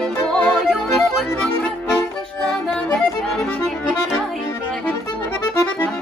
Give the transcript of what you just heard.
Ой, в бровь парнишка на тальяночке играет про любовь.